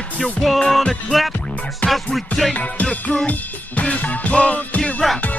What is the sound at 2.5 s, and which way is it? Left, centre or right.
Music, left.